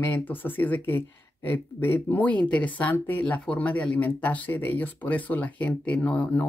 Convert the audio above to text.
Así es de que es muy interesante la forma de alimentarse de ellos, por eso la gente no